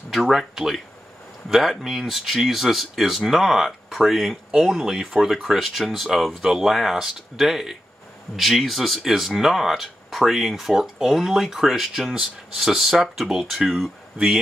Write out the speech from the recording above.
directly. That means Jesus is not praying only for the Christians of the last day. Jesus is not praying for only Christians susceptible to the